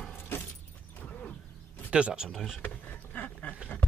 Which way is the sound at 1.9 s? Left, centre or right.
Centre.